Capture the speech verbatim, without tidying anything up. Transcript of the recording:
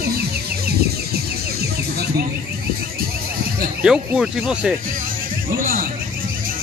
Eu curto, e você? Vamos lá.